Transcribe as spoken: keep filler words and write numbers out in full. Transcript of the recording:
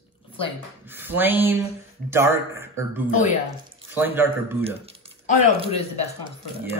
Flame. Flame, Dark, or Buddha? Oh, yeah. Flame, Dark, or Buddha? Oh, no, Buddha is the best one for the Yeah.